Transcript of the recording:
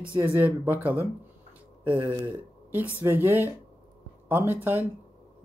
X, Y, Z'ye bir bakalım. X ve Y ametal.